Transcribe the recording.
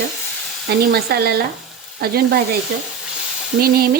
आणि मसाल्याला अजून भाजायचं. मी नेहमी.